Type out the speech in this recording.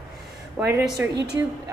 Why did I start YouTube?